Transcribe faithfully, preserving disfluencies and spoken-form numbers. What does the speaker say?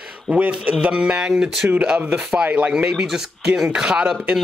with the magnitude of the fight, like maybe just getting caught up in